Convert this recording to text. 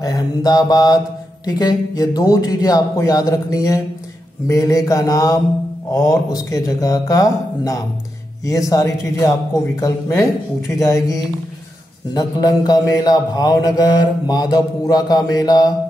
अहमदाबाद। ठीक है, ये दो चीजें आपको याद रखनी है, मेले का नाम और उसके जगह का नाम। ये सारी चीजें आपको विकल्प में पूछी जाएगी। नकलंग का मेला भावनगर, माधवपुरा का मेला।